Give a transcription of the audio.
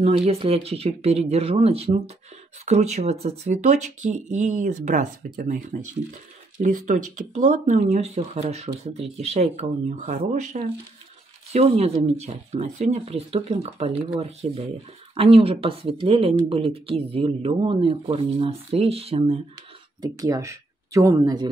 Но если я чуть-чуть передержу, начнут скручиваться цветочки и сбрасывать она их начнет. Листочки плотные, у нее все хорошо. Смотрите, шейка у нее хорошая. Все у нее замечательно. Сегодня приступим к поливу орхидеи. Они уже посветлели, они были такие зеленые, корни насыщенные, такие аж темно-зеленые.